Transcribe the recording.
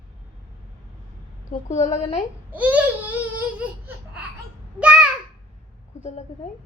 তোমার ক্ষুধা লাগে নাই? ক্ষুধা লাগে নাই?